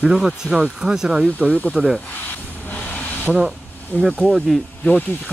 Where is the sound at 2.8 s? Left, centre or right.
Left.